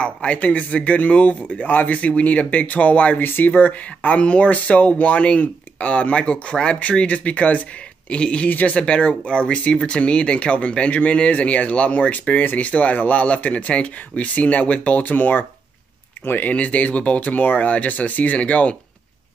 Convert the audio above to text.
I think this is a good move. Obviously, we need a big, tall wide receiver. I'm more so wanting Michael Crabtree just because he's just a better receiver to me than Kelvin Benjamin is, and he has a lot more experience, and he still has a lot left in the tank. We've seen that with Baltimore in his days with Baltimore just a season ago.